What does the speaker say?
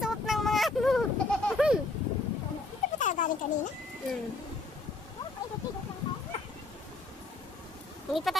Suot ng mga ano. Dito pa tayo galing kanina? Hindi pa.